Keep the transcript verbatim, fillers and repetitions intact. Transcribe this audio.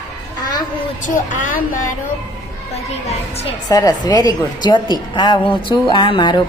આ હું છું, આ મારો પરિવાર છે. સરસ, વેરી ગુડ. જ્યોતિ, આ હું છું, આ મારો.